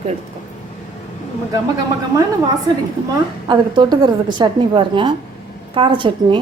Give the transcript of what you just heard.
எடுத்துக்கோ. கம கம கமன்னு வாசம் அடிக்குதுமா. அதுக்கு தொட்டுக்கிறதுக்கு சட்னி பாருங்கள், கார சட்னி.